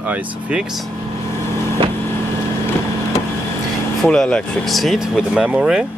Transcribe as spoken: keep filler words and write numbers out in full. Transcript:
ISOFIX. Full electric seat with memory.